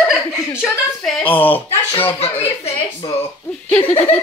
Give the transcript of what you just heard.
Show Dad's face. Oh, Dad, show the camera your face. No.